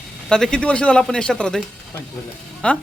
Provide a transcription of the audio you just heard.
तात्या, किती वर्ष झालं आपण या क्षेत्रात आहे? 25. हा.